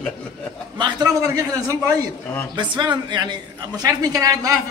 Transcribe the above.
مع احترامي طارق يحيى إنسان طيب، بس فعلا يعني مش عارف مين كان قاعد معاه.